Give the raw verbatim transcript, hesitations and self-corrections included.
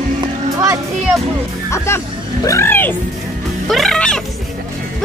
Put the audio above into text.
В воде был, а там брысь, брысь.